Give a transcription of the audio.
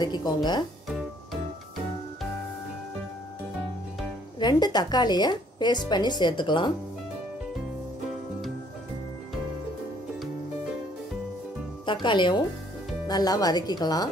வதக்கிக்கோங்க. 2 தக்காளியை பேஸ்ட் பண்ணி சேர்த்துக்கலாம். தக்காளியும் நல்லா வதக்கிக்கலாம்.